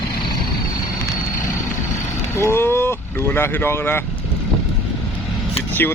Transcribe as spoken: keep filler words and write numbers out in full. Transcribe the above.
โอ้ดูนะพี่น้องนะ ผิดคิว